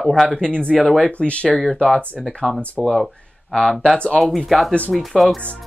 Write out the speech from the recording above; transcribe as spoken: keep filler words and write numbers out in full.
or have opinions the other way, please share your thoughts in the comments below. Um, that's all we've got this week, folks.